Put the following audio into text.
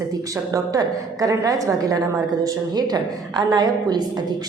અધિક્ષક ડોક્ટર કરણરાજ વાઘેલાના માર્ગદર્શન હેઠળ આ નાયબ પોલીસ અધિક્ષક.